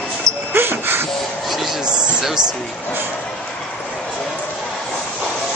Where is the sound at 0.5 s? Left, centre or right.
Right.